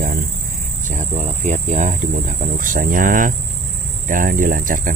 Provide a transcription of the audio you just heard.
Dan sehat walafiat ya, dimudahkan urusannya dan dilancarkan.